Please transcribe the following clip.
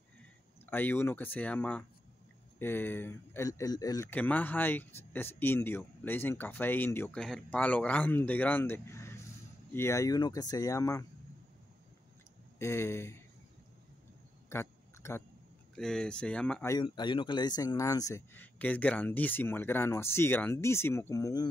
Hay uno que se llama, el que más hay es indio, le dicen café indio, que es el palo grande, grande. Y hay uno que se llama, hay uno que le dicen Nance, que es grandísimo el grano, así grandísimo, como un